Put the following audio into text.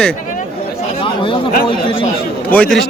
35।